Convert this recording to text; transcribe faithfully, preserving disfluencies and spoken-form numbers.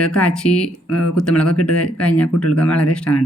കാച്ചി കുത്തുമുളകൊക്കെ ഇട്ട് കഴിഞ്ഞാൽ കുട്ടികൾക്ക് വളരെ ഇഷ്ടമാണ്.